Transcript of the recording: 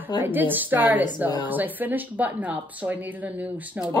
I did start it though, because I finished Button Up, so I needed a new snow